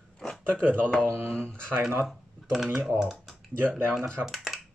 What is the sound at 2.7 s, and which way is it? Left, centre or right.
Speech, centre.